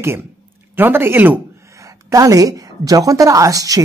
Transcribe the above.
কেম, যখন তারা এলো, তাহলে যখন তারা আসছে।